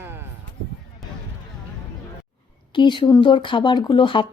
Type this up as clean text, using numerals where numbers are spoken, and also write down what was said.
কি সুন্দর খাবারগুলো হাত।